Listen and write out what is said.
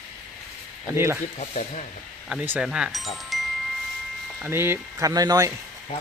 อันนี้ล่ะ จิ๊บครับ150,000ครับ อันนี้150,000 ครับ อันนี้คันน้อย